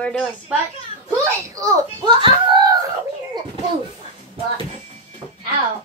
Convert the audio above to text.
We're doing, but ow.